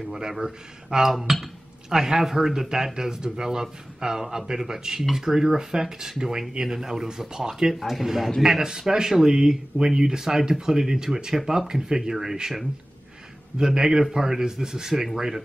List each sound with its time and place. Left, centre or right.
0.1 s speech: centre